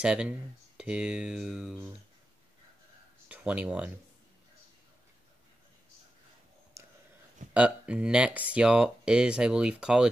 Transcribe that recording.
7 to 21. Up next, y'all, is, I believe, college.